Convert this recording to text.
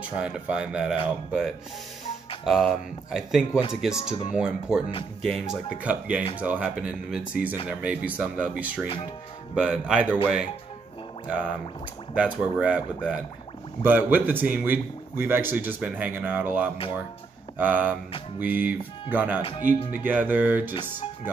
Trying to find that out, but I think once it gets to the more important games, like the cup games that'll happen in the midseason, there may be some that'll be streamed. But either way, that's where we're at with that. But with the team, we've actually just been hanging out a lot more. We've gone out and eaten together, just